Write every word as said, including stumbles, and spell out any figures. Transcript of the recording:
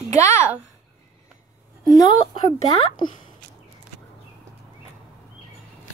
Go. No, her back.